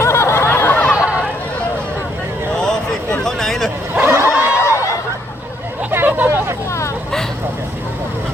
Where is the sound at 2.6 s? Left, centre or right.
Centre.